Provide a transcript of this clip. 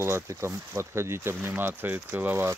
Булатиком подходить, обниматься и целоваться.